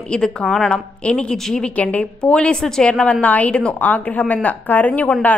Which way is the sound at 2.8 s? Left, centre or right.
Left.